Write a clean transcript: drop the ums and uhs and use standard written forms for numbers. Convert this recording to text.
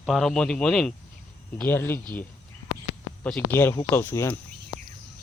ભારો બાંધી બાંધીને ઘેર લીજીએ, પછી ઘેર હુકવશું એમ.